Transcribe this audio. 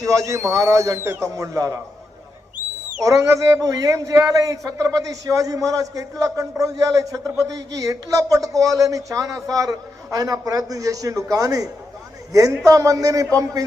శివాజీ మహారాజ్ అంటే తమ్ముళ్ళారా, ఔరంగజేబు ఏం చేయాలి, ఈ ఛత్రపతి శివాజీ మహారాజ్కి ఎట్లా కంట్రోల్ చేయాలి, ఛత్రపతికి ఎట్లా పట్టుకోవాలి అని చాలా సార్ ఆయన ప్రయత్నం చేసిండు. కానీ ఎంత మందిని.